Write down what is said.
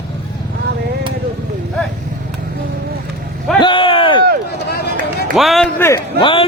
ဟေး1 6 1။